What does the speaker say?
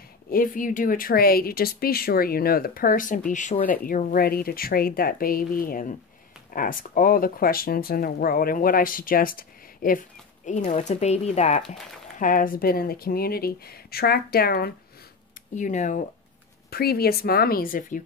If you do a trade, you just be sure you know the person, be sure that you're ready to trade that baby and ask all the questions in the world. And what I suggest, if you know it's a baby that has been in the community, track down, you know, previous mommies if you